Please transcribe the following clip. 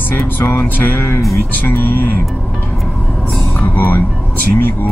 Save Zone 제일 위층이 그거 gym이고.